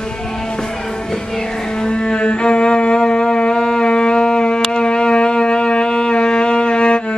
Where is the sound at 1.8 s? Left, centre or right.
Left.